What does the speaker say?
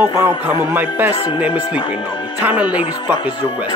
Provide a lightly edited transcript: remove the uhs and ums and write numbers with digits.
I don't come with my best, and they been sleeping on me. Time to lay these fuckers to rest.